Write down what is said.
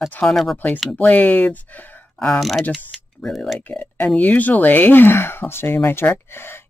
a ton of replacement blades. I just really like it. And usually, I'll show you my trick.